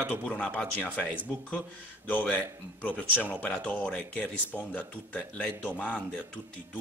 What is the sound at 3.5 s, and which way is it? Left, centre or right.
Speech, left.